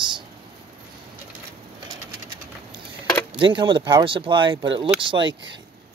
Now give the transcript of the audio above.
It didn't come with a power supply, but it looks like